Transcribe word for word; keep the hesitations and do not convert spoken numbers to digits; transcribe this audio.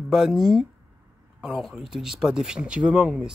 Banni. Alors, ils te disent pas définitivement, mais